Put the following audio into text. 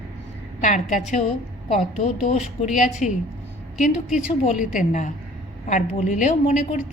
তার কাছেও কত দোষ করিয়াছি, কিন্তু কিছু বলিতেন না, আর বলিলেও মনে করিতেন।